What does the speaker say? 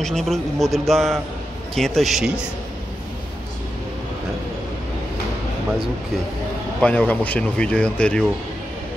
Lembra o modelo da 500X, né? Mais o que? O painel eu já mostrei no vídeo aí anterior.